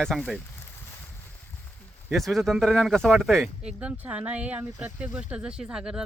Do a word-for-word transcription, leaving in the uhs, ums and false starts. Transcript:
काय सांगता येईल? एस तंत्रज्ञान कसं वाटतंय? एकदम छान आहे. आम्ही प्रत्येक गोष्ट जशी सागर.